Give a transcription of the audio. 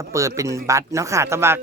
เปิดเป็นบัตรเนาะค่ะ แต่ว่า